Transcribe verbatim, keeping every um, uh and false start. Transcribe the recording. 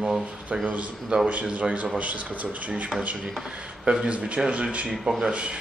Mimo tego udało się zrealizować wszystko, co chcieliśmy, czyli pewnie zwyciężyć i pograć.